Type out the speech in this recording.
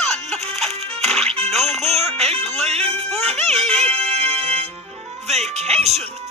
No more egg laying for me! Vacation?